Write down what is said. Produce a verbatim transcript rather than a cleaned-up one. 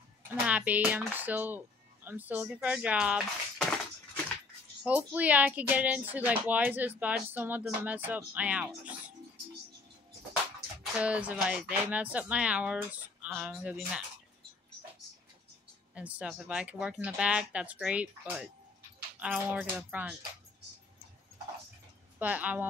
I'm happy. I'm still, I'm still looking for a job. Hopefully I could get into like Wise's, but I just don't want them to mess up my hours. Because if I they mess up my hours, I'm gonna be mad. And stuff. If I could work in the back, that's great, but I don't wanna work in the front. But I want.